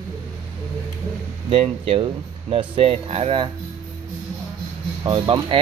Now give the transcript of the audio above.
Lên chữ NC thả ra rồi bấm S.